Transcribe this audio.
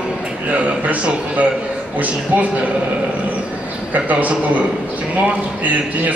Я пришел туда очень поздно, когда уже было темно, и Денис.